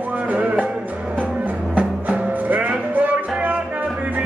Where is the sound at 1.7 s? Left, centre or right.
Right.